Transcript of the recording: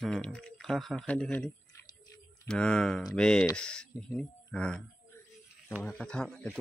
খা খা, খাই দি, খাই দি। বেছ, এইখিনি। হা, কথা এইটো।